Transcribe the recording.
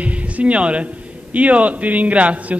Signore, io ti ringrazio.